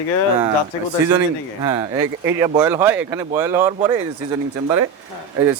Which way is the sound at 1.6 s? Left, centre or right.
Centre.